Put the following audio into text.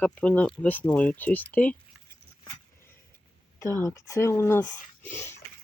Повинна весною цвісти. Так, це у нас.